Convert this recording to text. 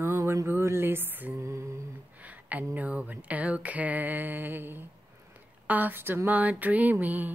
No one would listen, and no one else cared. After my dreaming.